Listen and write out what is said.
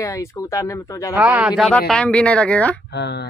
इसको उतारने में तो ज्यादा हाँ, ज्यादा टाइम भी नहीं लगेगा। हाँ।